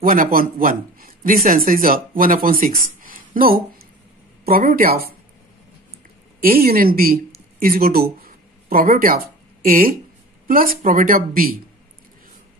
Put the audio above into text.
1 upon 1. This answer is 1 upon 6. Now probability of A union B is equal to probability of A plus probability of B.